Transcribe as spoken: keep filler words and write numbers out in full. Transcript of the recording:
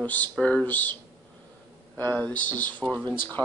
Spurs. Uh, this is for Vince Carter.